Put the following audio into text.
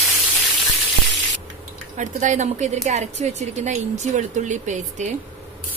അടുത്തതായി നമുക്ക് ഇതിലേക്ക് അരച്ചു വെച്ചിരിക്കുന്ന ഇഞ്ചി വെളുത്തുള്ളി പേസ്റ്റ്.